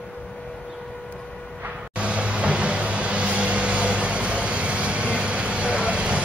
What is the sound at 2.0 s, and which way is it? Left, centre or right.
Vehicle, right.